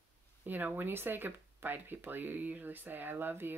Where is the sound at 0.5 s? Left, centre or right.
Right.